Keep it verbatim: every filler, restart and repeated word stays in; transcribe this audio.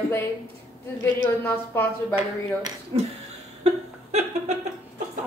Babe, this video is not sponsored by Doritos.